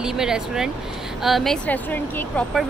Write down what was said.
में रेस्टोरेंट। मैं इस रेस्टोरेंट की एक प्रॉपर।